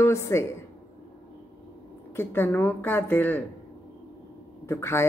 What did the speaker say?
से कितनों का दिल दुखाया।